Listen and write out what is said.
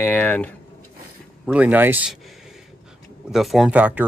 And really nice, the form factor.